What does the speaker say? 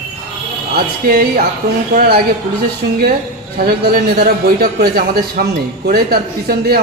আজকে এই আক্রমণ করার আগে পুলিশের সঙ্গে শাসক দলের নেতারা বৈঠক করেছে আমাদের সামনেই, করেই তার পিছন দিয়ে।